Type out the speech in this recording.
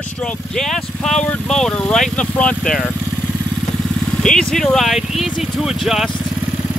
Stroke gas-powered motor right in the front there. Easy to ride, easy to adjust.